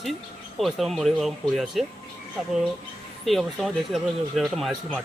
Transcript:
অবস্থা মরে ওরকম পড়ে আছে। তারপর এই অবস্থা আমরা দেখছি। তারপরে একটা মায়ের মাটি।